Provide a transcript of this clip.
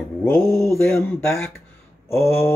Roll them back. Oh.